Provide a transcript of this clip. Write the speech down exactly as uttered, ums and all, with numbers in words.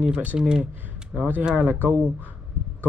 Vệ sinh đi. Đó, thứ hai là câu.